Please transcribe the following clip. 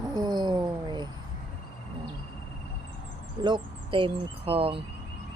โอ้ย รกเต็มคลอง